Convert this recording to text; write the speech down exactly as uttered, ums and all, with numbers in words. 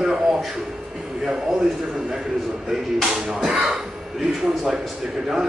They're all true. We have all these different mechanisms of aging going on, but each one's like a stick of dynamite.